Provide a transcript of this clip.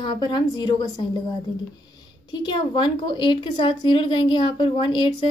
यहाँ पर हम 0 का साइन लगा देंगे। ठीक है, अब 1 को 8 के साथ 0 लगाएंगे, यहाँ पर 1 8 से।